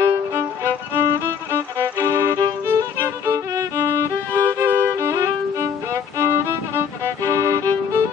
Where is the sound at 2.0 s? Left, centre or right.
Right.